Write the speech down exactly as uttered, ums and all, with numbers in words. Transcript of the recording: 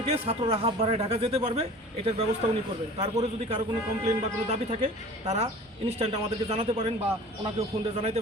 ছাত্ররা হাফ ভাড়ায় ঢাকা যেতে পারবে, এটার ব্যবস্থা উনি করবেন। তারপরে যদি কারো কোনো কমপ্লেন বা কোনো দাবি থাকে, তারা ইনস্ট্যান্ট আমাদেরকে জানাতে পারেন বা ওনাকেও ফোন দিয়ে জানাইতে।